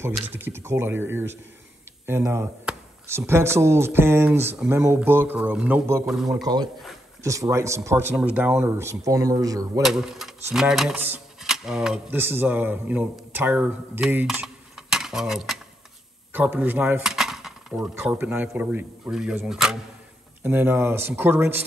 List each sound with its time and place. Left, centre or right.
0.0 s speech: centre
6.4 s speech: centre
9.8 s speech: centre
16.3 s cutlery: centre
17.8 s speech: centre